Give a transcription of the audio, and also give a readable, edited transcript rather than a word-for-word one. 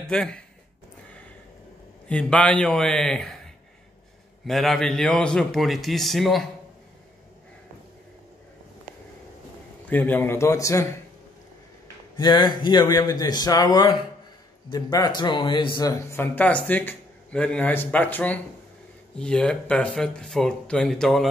Il bagno è meraviglioso, pulitissimo. Qui abbiamo la doccia. Yeah, here we have the shower. The bathroom is fantastic, very nice bathroom. Yeah, perfect for $20.